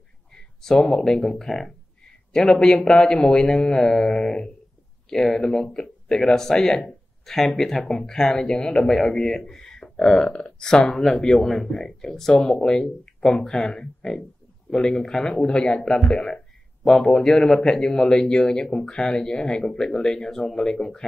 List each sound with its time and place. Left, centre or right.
0.3 s speech: centre